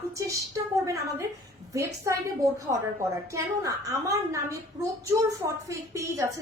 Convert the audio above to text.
চেষ্টা করবেন আমাদের ওয়েবসাইটে বোরখা অর্ডার করার, কেননা আমার নামে প্রচুর fraud fake page আছে।